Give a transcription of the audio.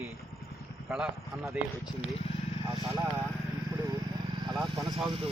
కళ అన్నది వచ్చింది. ఆ కళ ఇప్పుడు అలా కొనసాగుతూ.